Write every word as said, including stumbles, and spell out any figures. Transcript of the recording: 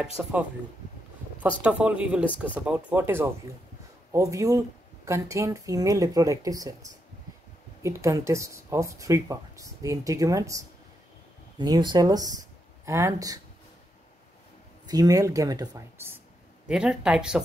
Types of ovule. First of all, we will discuss about what is ovule. Ovule contain female reproductive cells. It consists of three parts: the integuments, nucellus and female gametophytes. There are types of